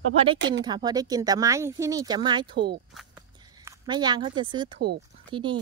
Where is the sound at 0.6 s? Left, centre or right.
Centre.